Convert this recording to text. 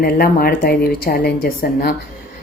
ಮಾಡ್ತಾಯಿದ್ದೀವಿ ಚಾಲೆಂಜಸನ್ನು.